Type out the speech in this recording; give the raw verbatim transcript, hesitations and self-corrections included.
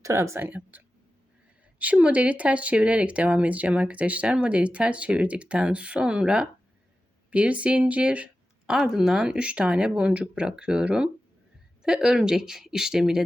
Trabzan yaptım. Şimdi modeli ters çevirerek devam edeceğim arkadaşlar. Modeli ters çevirdikten sonra bir zincir, ardından üç tane boncuk bırakıyorum ve örümcek işlemiyle.